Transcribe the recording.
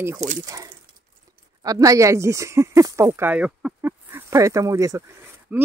Не ходит. Одна я здесь полкаю по этому лесу.